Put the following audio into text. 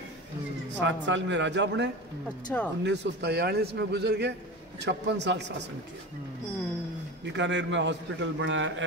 7 साल में राजा बने। अच्छा। 1943 में गुजर गए, 56 साल शासन किया। बीकानेर में हॉस्पिटल बनाया।